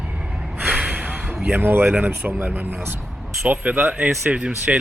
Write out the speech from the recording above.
Yeme olaylarına bir son vermem lazım. Sofya'da en sevdiğimiz şey.